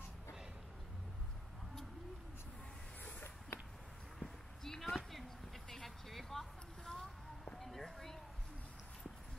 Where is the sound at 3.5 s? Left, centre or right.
Left.